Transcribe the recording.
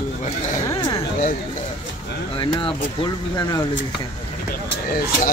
என்ன அப்போ கொழுப்பு தானே அவளுக்கு.